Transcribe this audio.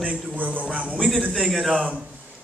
Make the world go round. When we did the thing at